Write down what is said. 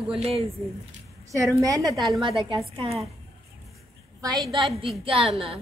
Togolaise. Germaine dal Madagascar. Vaida di Ghana.